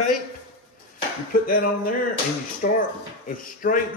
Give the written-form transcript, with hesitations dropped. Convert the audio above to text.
Tape. You put that on there and you start a straight.